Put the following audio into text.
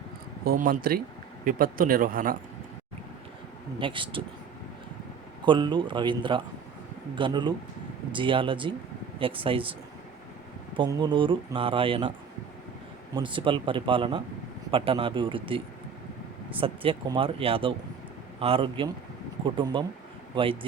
హోంమంత్రి, విపత్తు నిర్వహణ. నెక్స్ట్ కొల్లు రవీంద్ర, గనులు, geology, excise. Punganur Narayana, municipal పరిపాలన, పట్టణాభివృద్ధి. సత్యకుమార్ యాదవ్, ఆరోగ్యం, కుటుంబం, వైద్యం.